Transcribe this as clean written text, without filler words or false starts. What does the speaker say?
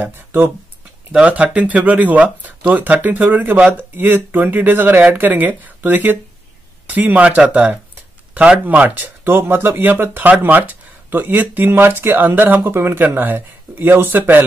तो 13 फरवरी हुआ, तो 13 फरवरी के बाद ये 20 डेज अगर ऐड करेंगे तो देखिए 3 मार्च आता है, 3 मार्च। तो मतलब यहाँ पर 3 मार्च, तो ये 3 मार्च के अंदर हमको पेमेंट करना है या उससे पहले।